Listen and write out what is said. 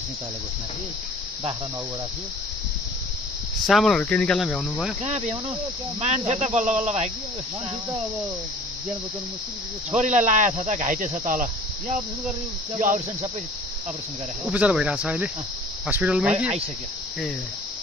तल घोषणा थिए, बाख्रा 9वटा थियो। सामानहरू के निकाल्न भ्याउनु भयो? कहाँ भ्याउनु, मान्छे त बल्ल बल्ल भाग्यो। मान्छे त अब ज्यान बचाउनु मुस्किल। छोरीलाई लाएको छ त, घाइते छ तल। यहाँ अपरेसन गरेर यो अपरेसन सबै अपरेसन गरेर उपचार भइरहेछ अहिले हस्पिटलमै कि आइसक्यो। ए।